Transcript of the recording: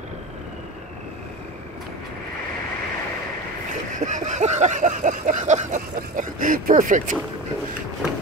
Perfect.